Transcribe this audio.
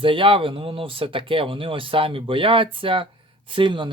Заяви, ну воно все таке, вони ось самі бояться, сильно.